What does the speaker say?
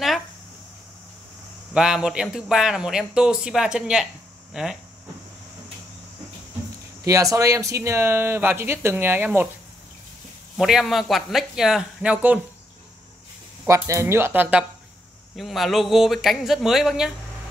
Áp. Và một em thứ ba là một em Toshiba chân nhện. Đấy. Thì sau đây em xin vào chi tiết từng em một. Một em quạt lách Neocon, quạt nhựa toàn tập, nhưng mà logo với cánh rất mới bác nhé.